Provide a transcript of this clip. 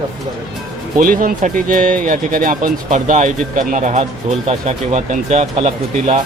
जास्त झालं. पोलिसांसाठी जे या ठिकाणी आपण स्पर्धा आयोजित करणार आहात, ढोलताशा किंवा त्यांच्या कलाकृतीला.